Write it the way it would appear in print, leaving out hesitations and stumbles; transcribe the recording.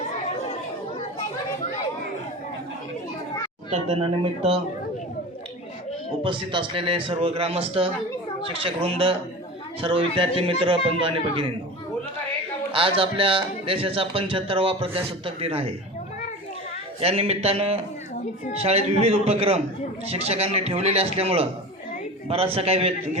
दिनानिमित्त उपस्थित असलेले सर्व ग्रामस्थ, शिक्षकवृंद, सर्व विद्यार्थी मित्र, बंधू आणि भगिनींनो, आज आपल्या देशाचा 75वा प्रजासत्ताक दिन आहे. या निमित्तानं शाळेत विविध उपक्रम शिक्षकांनी ठेवलेले असल्यामुळं बराचसा काही वेळ.